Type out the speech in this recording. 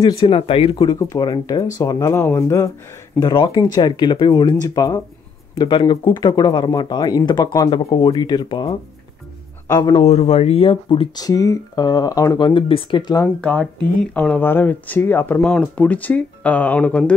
தெரிஞ்சிருச்சு நான் தயிர் கொடுக்க போகிறேன்ட்டு. ஸோ அதனால் அவன் வந்து இந்த ராக்கிங் சேர் கீழே போய் ஒளிஞ்சிப்பான். இந்த பாருங்க, கூப்பிட்டா கூட வரமாட்டான், இந்த பக்கம் அந்த பக்கம் ஓடிட்டு இருப்பான். அவனை ஒரு வழியாக பிடிச்சி அவனுக்கு வந்து பிஸ்கெட்லாம் காட்டி அவனை வர வச்சு அப்புறமா அவனை பிடிச்சி அவனுக்கு வந்து.